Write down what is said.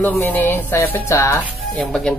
Belum ini saya pecah yang bagian.